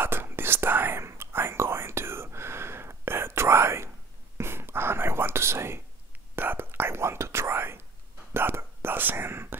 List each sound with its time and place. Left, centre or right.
0.0 s whispering: right